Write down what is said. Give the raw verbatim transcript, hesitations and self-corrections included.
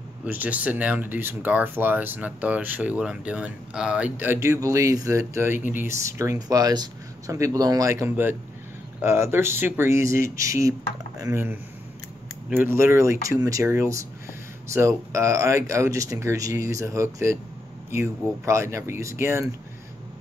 Was just sitting down to do some gar flies, and I thought I'd show you what I'm doing. Uh, I, I do believe that uh, you can use string flies. Some people don't like them, but uh, they're super easy, cheap. I mean, they're literally two materials. So uh, I, I would just encourage you to use a hook that you will probably never use again.